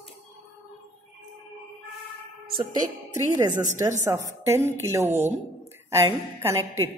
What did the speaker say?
So take 3 resistors of 10 kiloohm and connect it